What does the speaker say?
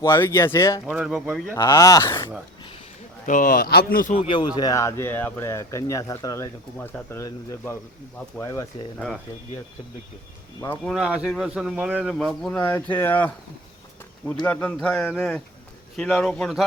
બાપુ આવી ગયા છે. મોરારી બાપુ આવી ગયા. હા, તો આપનું શું કેવું છે, આજે આપણે કન્યા છાત્રાલય ને કુમાર છાત્રાલયનું જે બાપુ આવ્યા છે એના વિશે બે શબ્દ કયો. બાપુના આશીર્વાદ મળે ને બાપુના હાથે આ ઉદ્ઘાટન થાય અને શિલારોપણ થાય.